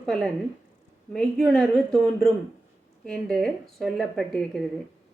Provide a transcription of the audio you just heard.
பலன் மெய்யுணர்வு தோன்றும் என்று சொல்லப்பட்டிருக்கிறது.